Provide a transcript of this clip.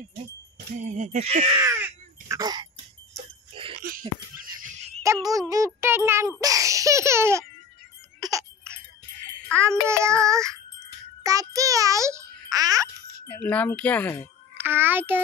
नाम क्या है?